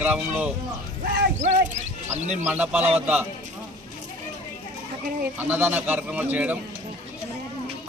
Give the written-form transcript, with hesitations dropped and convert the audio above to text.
గ్రామంలో అన్ని మండపాల వద్ద అన్నదాన కార్యక్రమాలు చేయడం.